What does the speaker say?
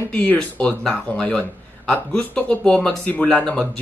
20 years old na ako ngayon at gusto ko po magsimula na mag.